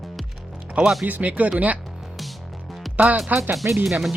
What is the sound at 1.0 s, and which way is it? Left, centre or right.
Speech, right.